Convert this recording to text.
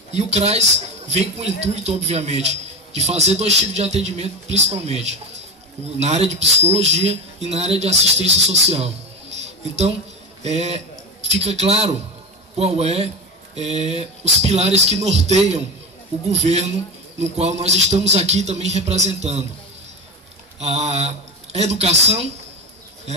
E o CRAS vem com o intuito, obviamente, de fazer dois tipos de atendimento, principalmente na área de psicologia e na área de assistência social. Então, fica claro qual é os pilares que norteiam o governo no qual nós estamos aqui também representando. A educação, né?